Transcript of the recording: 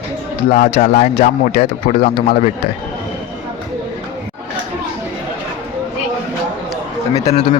Line जाम मोठी आहे, तर पुढे जाऊन तुम्हाला भेटत आहे. तर मित्रांनो, तुम्ही.